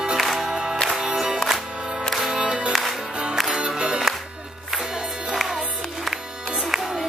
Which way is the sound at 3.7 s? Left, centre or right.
Right.